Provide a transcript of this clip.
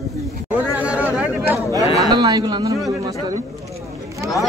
మండల నాయకులందరూ మాస్టర్.